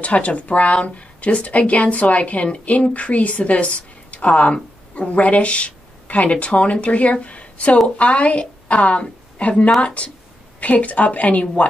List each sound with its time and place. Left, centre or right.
0.0 s a woman's voice: left